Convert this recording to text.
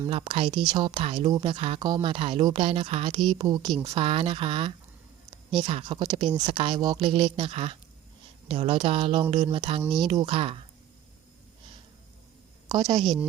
ำหรับใครที่ชอบถ่ายรูปนะคะ ก็มาถ่ายรูปได้นะคะที่ภูกิ่งฟ้านะคะ นี่ค่ะเขาก็จะเป็นสกายวอล์กเล็ก ๆนะคะ เดี๋ยวเราจะลองเดินมาทางนี้ดูค่ะ ก็จะเห็น